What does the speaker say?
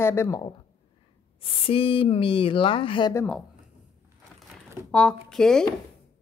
Ré bemol. Si, mi, lá, ré bemol. Ok?